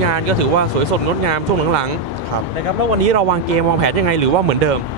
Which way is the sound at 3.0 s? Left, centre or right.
Right.